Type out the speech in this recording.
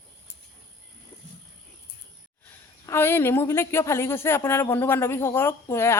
আৰু এই নেমুবিলাক কিয় ফালি গৈছে আপোনালোক বন্ধু বান্ধৱীসকলক?